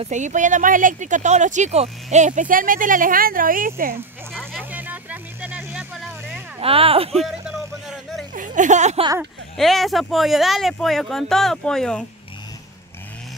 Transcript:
Seguí poniendo más eléctrico a todos los chicos, especialmente el Alejandro, ¿viste? Es que nos transmite energía por las orejas. Ah. Ahorita lo voy a poner enérgico. Eso, pollo, dale, pollo, con todo, pollo.